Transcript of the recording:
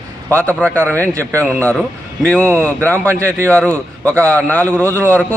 పాత ప్రకారమే అని చెప్పి ఉన్నారు. మేము గ్రామ పంచాయతీ వారు ఒక 4 రోజుల వరకు.